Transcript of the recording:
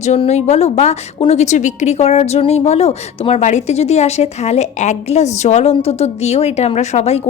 জন্যই বলো বা কোনো কিছু বিক্রি করার জন্যই বলো, তোমার বাড়িতে যদি আসে তাহলে এক গ্লাস জল অন্তত দিও। এটা আমরা সবাই।